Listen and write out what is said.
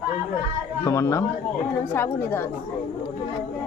তোমার নাম? আমার নাম শ্রাবণী দাস।